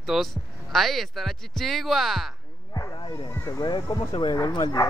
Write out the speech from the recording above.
Ahí está la chichigua. En el aire. Se ve, ¿cómo se ve? Del 1 al 10.